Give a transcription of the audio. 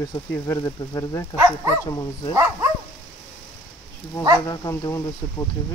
Să fie verde pe verde ca să-i facem un Z și vom vedea cam de unde se potrivește.